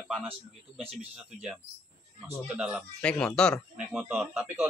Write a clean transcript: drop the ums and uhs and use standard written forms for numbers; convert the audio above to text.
Panas begitu masih bisa 1 jam masuk ke dalam. Naik motor? Naik motor. Tapi kalau